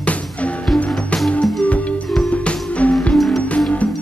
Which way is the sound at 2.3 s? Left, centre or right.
Left.